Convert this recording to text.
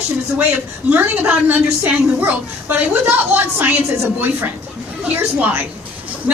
Is a way of learning about and understanding the world, but I would not want science as a boyfriend. Here's why.